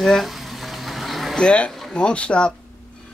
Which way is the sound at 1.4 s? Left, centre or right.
Left.